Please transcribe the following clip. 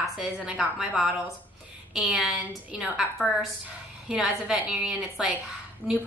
And I got my bottles. And, you know, at first, you know, as a veterinarian, it's like new